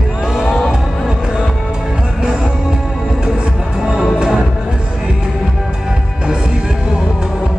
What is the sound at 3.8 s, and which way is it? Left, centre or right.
Music, centre.